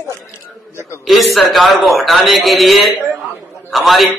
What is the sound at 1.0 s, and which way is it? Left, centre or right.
A man's voice, centre.